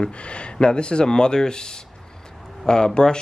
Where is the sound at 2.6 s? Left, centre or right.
Centre.